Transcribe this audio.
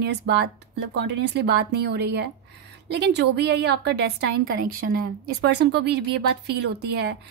बात मतलब कॉन्टिन्यूसली बात नहीं हो रही है, लेकिन जो भी है ये आपका डेस्टाइन कनेक्शन है। इस पर्सन को भी ये बात फील होती है।